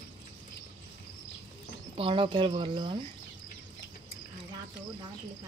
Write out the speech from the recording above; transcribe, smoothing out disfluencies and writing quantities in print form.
पाउंडा फिर भर लो ना। तो दांत।